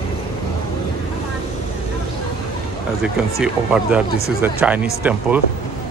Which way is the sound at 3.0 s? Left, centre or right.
Centre.